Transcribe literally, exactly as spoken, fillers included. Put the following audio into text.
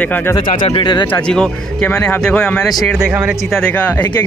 देखा, जैसे चाचा अपडेट देते थे चाची को कि मैंने हाँ देखो मैंने शेर देखा, मैंने चीता देखा, एक एक।